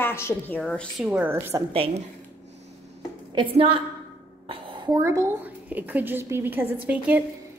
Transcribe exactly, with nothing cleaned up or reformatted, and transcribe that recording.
Trash in here or sewer or something. It's not horrible. It could just be because it's vacant.